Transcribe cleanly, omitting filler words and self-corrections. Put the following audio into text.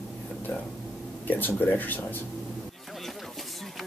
And getting some good exercise.